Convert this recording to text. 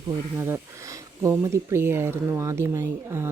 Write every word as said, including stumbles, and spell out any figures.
പോരുന്നത്. ഗോമതിപ്രിയയായിരുന്നു ആദ്യമായി.